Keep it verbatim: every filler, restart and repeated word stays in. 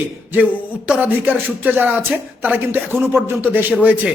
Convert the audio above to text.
যে উত্তরাধিকার সূত্রে যারা আছে তারা কিন্তু এখনো পর্যন্ত দেশে রয়েছে।